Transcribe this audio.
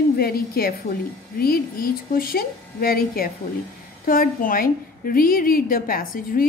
Very carefully. Read each question very carefully. Third point, reread the passage.